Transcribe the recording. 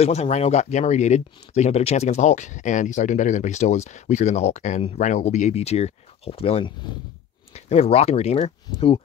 One time Rhino got gamma radiated, so he had a better chance against the Hulk, and he started doing better then, but he still was weaker than the Hulk, and Rhino will be a B tier Hulk villain. Then we have Rock and Redeemer, who